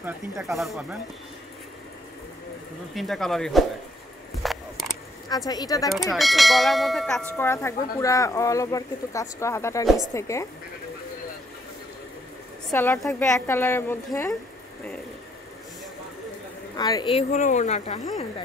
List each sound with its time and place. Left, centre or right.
0.0 s speech: centre
2.9 s speech: centre
4.4 s a sound: centre
5.5 s speech: centre
6.1 s speech: centre
12.6 s speech: centre
16.7 s speech: centre